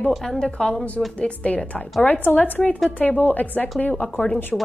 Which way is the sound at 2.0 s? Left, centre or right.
Left.